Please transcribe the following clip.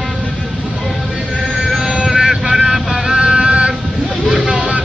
Dinero les van a pagar por no.